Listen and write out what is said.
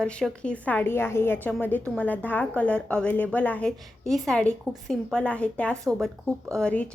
आकर्षक ही साडी आहे. याच्यामध्ये तुम्हाला 10 कलर अवेलेबल आहेत. ही साडी खूप सिंपल आहे, त्यासोबत खूप रिच.